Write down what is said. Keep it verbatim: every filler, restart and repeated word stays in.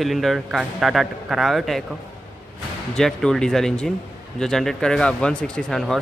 Cylinder का Tata Cryotech jet tool diesel engine जो generate करेगा one sixty seven horse.